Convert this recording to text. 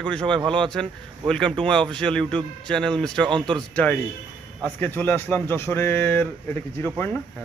করি সবাই ভালো আছেন। Welcome to my official YouTube channel mister Antar's diary. আজকে চলে আসলাম যশোরের, এটা কি জিরো পয়েন্ট না?